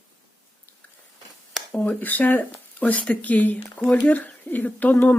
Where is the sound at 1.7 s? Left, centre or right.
Left.